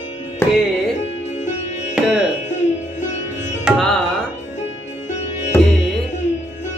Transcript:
के ट धा गे।